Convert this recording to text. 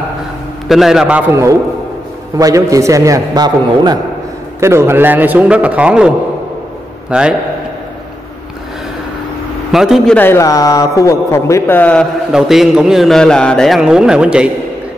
Trên đây là 3 phòng ngủ, quay cho chị xem nha, 3 phòng ngủ nè. Cái đường hành lang đi xuống rất là thoáng luôn. Đấy. Nói tiếp dưới đây là khu vực phòng bếp đầu tiên cũng như nơi là để ăn uống này quý anh chị.